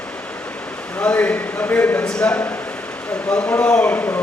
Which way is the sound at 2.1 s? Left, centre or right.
Centre.